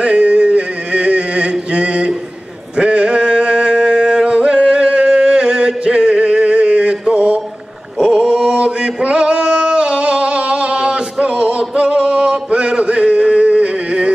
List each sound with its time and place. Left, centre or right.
0.0 s chant: right
2.8 s a sound: right
8.0 s chant: centre
12.4 s music: right